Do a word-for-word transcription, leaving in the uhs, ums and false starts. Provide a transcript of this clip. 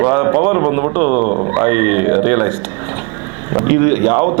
Power ಬಂದ್ಬಿಟ್ಟು I realised. ಇದು ಯಾವ.